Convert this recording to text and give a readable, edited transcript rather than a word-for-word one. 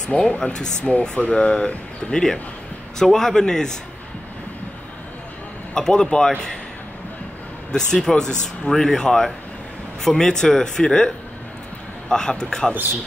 Small and too small for the medium. So what happened is, I bought the bike, the seatpost is really high. For me to fit it, I have to cut the seat.